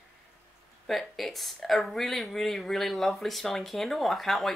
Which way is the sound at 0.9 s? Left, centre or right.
Centre.